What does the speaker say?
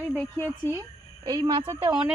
দেখিয়েছি। এই মাচাতে অনেক।